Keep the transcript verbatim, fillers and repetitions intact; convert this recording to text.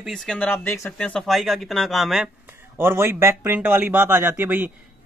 Piece के अंदर आप देख सकते हैं सफाई का कितना काम है। और वही बैक प्रिंट वाली बात आ जाती है भाई।